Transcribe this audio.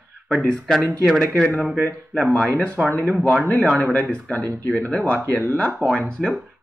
അപ്പൊ ഡിസ്കണ്ടിന്യൂറ്റി എവിടെയൊക്കെ വരുന്നത് നമുക്ക് അല്ലെ? -1-ലും 1-ലാണ് ഇവിടെ ഡിസ്കണ്ടിന്യൂറ്റി വരുന്നത്. ബാക്കി എല്ലാ പോയിന്റ്സിലും.